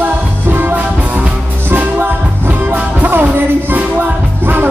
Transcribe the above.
Come on, Eddie. Holler.